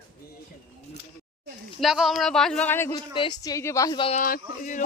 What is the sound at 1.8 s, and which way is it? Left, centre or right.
Speech, centre.